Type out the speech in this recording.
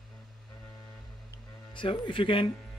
So if you can